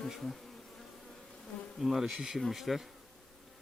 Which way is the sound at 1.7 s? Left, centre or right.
Centre.